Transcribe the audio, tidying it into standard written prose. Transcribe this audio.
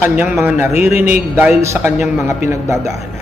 Kanyang mga naririnig, dahil sa kanyang mga pinagdadaanan.